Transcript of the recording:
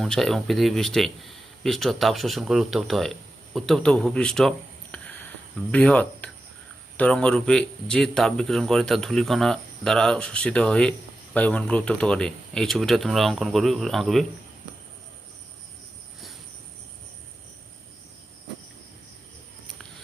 পৌঁছায় এবং পৃথিবী পৃষ্ঠ তাপ শোষণ করে উত্তপ্ত হয়। উত্তপ্ত ভূপৃষ্ঠ বৃহৎ তরঙ্গরূপে যে তাপ বিকিরণ করে তা ধূলিকণা দ্বারা শোষিত হয়ে বায়ুমণ্ডলকে উত্তপ্ত করে। এই ছবিটা তোমরা অঙ্কন করবে, আঁকবে।